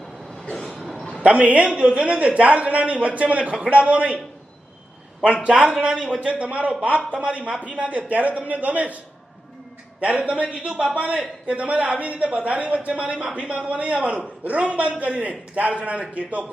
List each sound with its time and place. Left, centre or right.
0.5 s train: centre
1.2 s speech: right
5.2 s a man's voice: right
10.0 s a man's voice: right